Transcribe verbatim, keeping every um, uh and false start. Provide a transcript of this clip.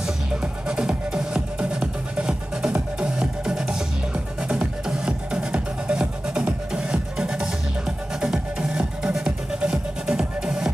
(no speech)